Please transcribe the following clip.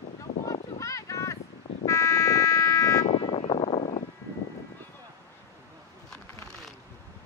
Don't go up too high, guys.